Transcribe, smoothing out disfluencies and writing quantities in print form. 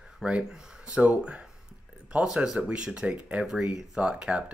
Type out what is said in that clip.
Right? So Paul says that we should take every thought captive.